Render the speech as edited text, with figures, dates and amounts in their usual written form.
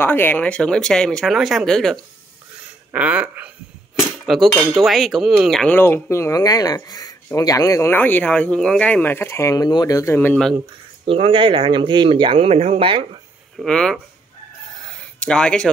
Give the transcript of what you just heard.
Rõ ràng là sườn MC mình sao nói 650 được. Đó. Rồi cuối cùng chú ấy cũng nhận luôn, nhưng mà con cái là con giận thì con nói vậy thôi, nhưng con cái mà khách hàng mình mua được thì mình mừng, nhưng con cái là nhằm khi mình giận mình không bán. Đó. Rồi cái sườn.